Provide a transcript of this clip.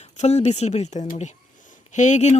Full ಬಿಸಿಲು ಬೀಳ್ತದೆ ನೋಡಿ ಹೇಗೆ.